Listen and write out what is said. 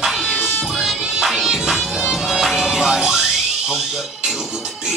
Hold up, kill with the beat.